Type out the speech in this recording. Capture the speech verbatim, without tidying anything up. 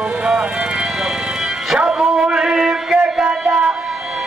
सबूल के गदा।